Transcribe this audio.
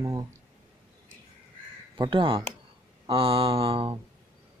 பட்டா.